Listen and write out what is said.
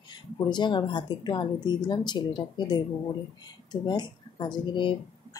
পড়ে যাক। আর ভাতে একটু আলু দিয়ে দিলাম, ছেলেটাকে দেবো বলে। তো ব্যাস আজকের।